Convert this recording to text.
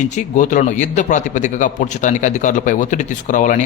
గోతులను యుద్ధ ప్రాతిపదికగా పూడ్చడానికి అధికారులపై ఒత్తిడి తీసుకురావాలని.